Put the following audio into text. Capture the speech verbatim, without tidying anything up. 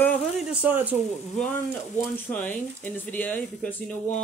I've only decided to run one train in this video because you know what?